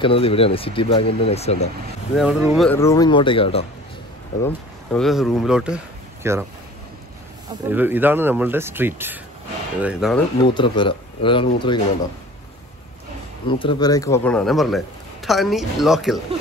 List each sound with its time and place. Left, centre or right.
0.0 s speech: centre
2.1 s speech: centre
4.4 s speech: centre
7.6 s speech: centre
10.4 s speech: centre
13.5 s speech: centre